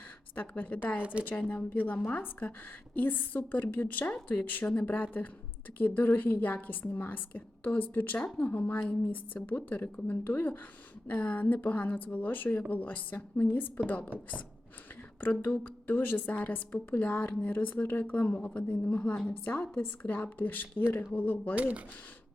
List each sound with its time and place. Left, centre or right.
0.3 s a woman's voice: left
2.9 s a woman's voice: left
15.2 s a woman's voice: left
21.5 s speech: right